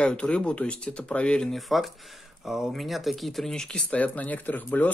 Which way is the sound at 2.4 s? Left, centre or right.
Centre.